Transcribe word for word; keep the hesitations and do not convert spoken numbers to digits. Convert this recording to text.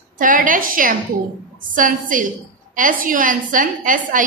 Third है shampoo, Sunsilk, S U N sun, S I.